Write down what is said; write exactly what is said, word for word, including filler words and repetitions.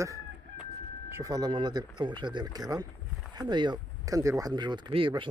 شوف على المناظر المشاهدين الكرام، حنايا كندير واحد المجهود كبير باش.